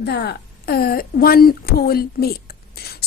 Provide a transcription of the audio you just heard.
The one pole make.